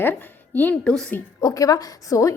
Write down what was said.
Into c, ஓகேவா? So.